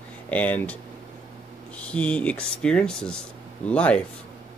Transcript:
And he experiences life.